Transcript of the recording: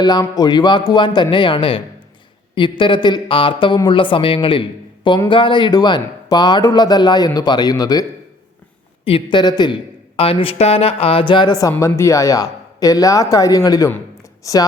എല്ലാം ഒഴിവാക്കുവാൻ തന്നെയാണ് ഇത്തരത്തിൽ ആർത്തവമുള്ള സമയങ്ങളിൽ പൊങ്കാലയിടുവാൻ പാടുള്ളതല്ല എന്ന് പറയുന്നത്. ഇത്തരത്തിൽ അനുഷ്ഠാന ആചാര സംബന്ധിയായ എല്ലാ കാര്യങ്ങളിലും.